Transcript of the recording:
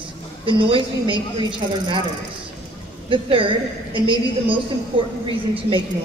The noise we make for each other matters. The third, and maybe the most important reason to make noise,